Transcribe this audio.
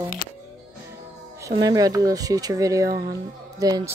So maybe I'll do a future video on the.